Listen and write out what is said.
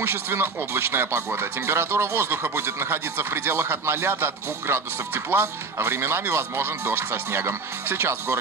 Преимущественно облачная погода. Температура воздуха будет находиться в пределах от 0 до 2 градусов тепла, а временами возможен дождь со снегом. Сейчас в городе